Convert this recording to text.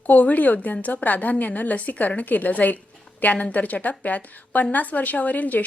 Covid योद्ध्यांचं प्राधान्यानं लसीकरण केलं जाईल. त्यानंतरच्या टप्प्यात 50 वर्षावरील ज्येष्ठ.